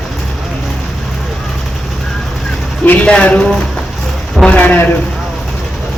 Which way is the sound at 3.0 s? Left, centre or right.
Centre.